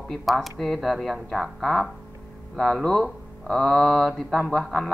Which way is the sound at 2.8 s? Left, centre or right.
Centre.